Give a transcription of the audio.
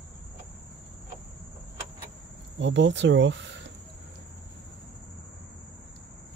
All bolts are off.